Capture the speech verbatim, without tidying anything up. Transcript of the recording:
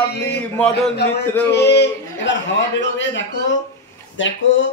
মদন মিত্র। এবার হাওয়া বেরোবে, দেখো দেখো।